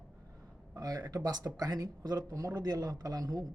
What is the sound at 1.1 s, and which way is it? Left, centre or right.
Speech, right.